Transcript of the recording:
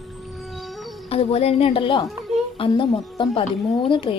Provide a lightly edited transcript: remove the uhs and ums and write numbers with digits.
അതുപോലെ തന്നെ ഉണ്ടല്ലോ, അന്ന് മൊത്തം 13 ട്രെയിൻ.